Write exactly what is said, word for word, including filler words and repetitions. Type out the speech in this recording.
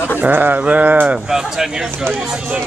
Ah, man. About ten years ago, I used to live.